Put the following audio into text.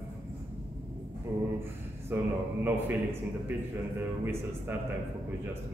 So no feelings in the pitch. When the whistle starts, I'm focused just.